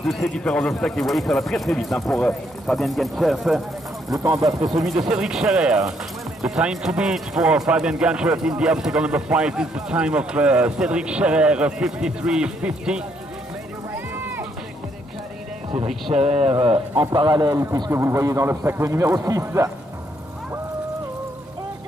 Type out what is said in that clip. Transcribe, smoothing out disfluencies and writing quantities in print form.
De ces différents obstacles. Et vous voyez que ça va très très vite, hein, pour Fabian Ganchert. Le temps à battre est celui de Cédric Scherer. The time to beat for Fabian Ganchert in the obstacle number 5 is the time of Cédric Scherer, 53.50. Cédric Scherer en parallèle, puisque vous le voyez dans l'obstacle numéro 6.